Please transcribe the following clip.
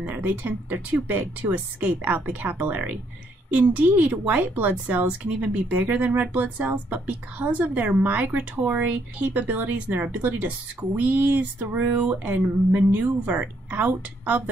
There. They're too big to escape out the capillary. Indeed, white blood cells can even be bigger than red blood cells, but because of their migratory capabilities and their ability to squeeze through and maneuver out of the